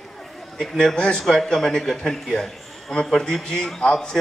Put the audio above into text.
एक निर्भय स्क्वाड का मैंने गठन किया है और मैं प्रदीप जी आपसे।